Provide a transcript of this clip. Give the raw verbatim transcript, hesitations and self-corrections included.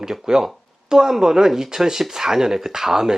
옮겼고요. 또 한 번은 이천십사 년에 그 다음에.